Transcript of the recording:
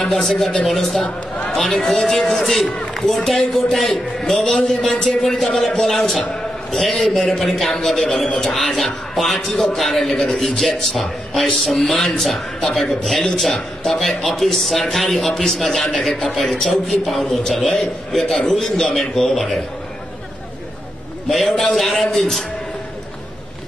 गर्छ गर्दै भन्नुहोस् त। अनि खोजी खोजी कोटाइ कोटाइ नबोल्ने मान्छे पनि तपाईँलाई बोलाउँछ, हे मेरो पनि काम गर्दै भनेर भन्छ। आज पार्टीको कारणले गर्दा इज्जत छ, है सम्मान छ, तपाईँको भ्यालु छ। तपाईँ अफिस, सरकारी अफिसमा जाँदाखेरि तपाईँले चौकी पाउनुहुन्छ ल है, यो त रुलिङ गभर्मेन्टको हो भनेर। म एउटा उदाहरण दिन्छु।